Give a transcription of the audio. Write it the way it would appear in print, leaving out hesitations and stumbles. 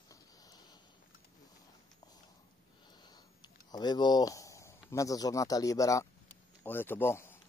Avevo mezza giornata libera, ho detto boh,